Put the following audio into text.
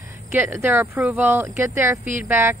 Get their approval, get their feedback.